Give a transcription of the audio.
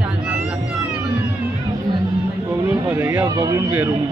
बबलून पर है क्या? बबलून के रूम।